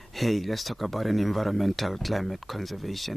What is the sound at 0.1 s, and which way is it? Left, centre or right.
Speech, centre.